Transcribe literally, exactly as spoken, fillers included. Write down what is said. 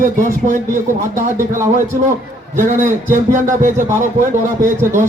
দশ পয়েন্ট নিয়ে খুব হাড্ডাহাড্ডি খেলা হয়েছিল, যেখানে চ্যাম্পিয়নরা পেয়েছে বারো পয়েন্ট, ওরা পেয়েছে দশ।